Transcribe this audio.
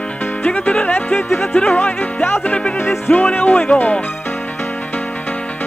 Jiggle to the left and jiggle to the right and down to the middle, just do a little wiggle.